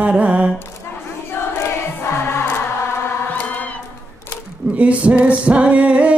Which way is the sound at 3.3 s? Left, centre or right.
Left.